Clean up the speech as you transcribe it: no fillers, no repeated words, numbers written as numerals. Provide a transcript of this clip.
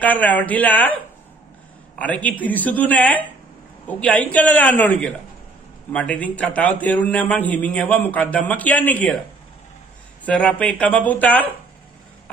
රැවටිලා අරකි පිරිසුදු නෑ, ඕකේ අයින් කරලා දාන්න ඕනේ කියලා. මට ඉතින් කතාව තේරුන්නේ නෑ, මං හිමින් ඇහුවා මොකක්ද අම්මා කියන්නේ කියලා. සර් අපේ එකම පුතා.